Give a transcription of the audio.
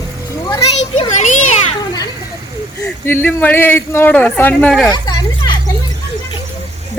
ಇಲ್ಲಿ ಮಳಿ ಐತ್ ನೋಡು ಸಣ್ಣಗ.